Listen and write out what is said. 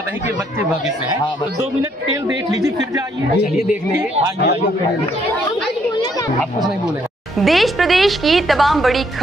रहे कि बच्चे भविष्य है। हाँ, तो 2 मिनट तेल देख लीजिए, फिर जाइए। चलिए देख लेंगे। आइए आइए। आप कुछ नहीं बोले। देश प्रदेश की तमाम बड़ी।